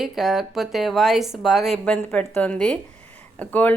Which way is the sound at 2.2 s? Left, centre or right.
Centre.